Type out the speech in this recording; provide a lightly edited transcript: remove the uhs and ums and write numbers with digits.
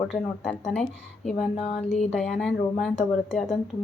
ನೋಡ್ತಾ ಇರ್ತಾನೆ. ಇವನ್ ಅಲ್ಲಿ ಡಯಾನ ಆ್ಯಂಡ್ ರೋಮನ್ ಅಂತ ಬರುತ್ತೆ, ಅದನ್ನು.